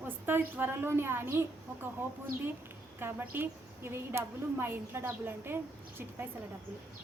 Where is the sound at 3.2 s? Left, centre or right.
Right.